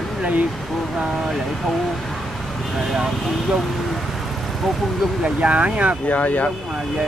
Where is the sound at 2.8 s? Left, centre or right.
Centre.